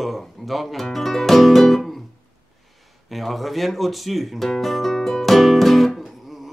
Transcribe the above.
Donc, et on revient au-dessus.